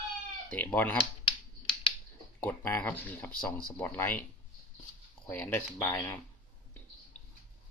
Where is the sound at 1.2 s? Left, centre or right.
Centre.